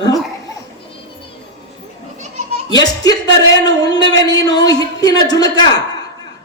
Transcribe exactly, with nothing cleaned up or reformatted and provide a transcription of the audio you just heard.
ಎಷ್ಟಿದ್ದರೇನು ಉಣ್ಣುವೆ ನೀನು ಹಿಟ್ಟಿನ ಜುಣುಕ.